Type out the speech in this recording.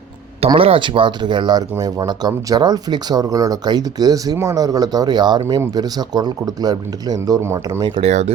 தமிழராட்சி பார்த்துருக்க எல்லாருக்குமே வணக்கம். ஜெரால்ட் ஃபிலிக்ஸ் அவர்களோட கைதுக்கு சீமான் அவர்களை தவிர யாருமே பெருசாக குரல் கொடுக்கல அப்படின்றதுல எந்த ஒரு மாற்றமே கிடையாது.